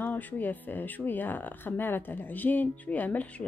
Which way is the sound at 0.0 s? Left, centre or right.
Left.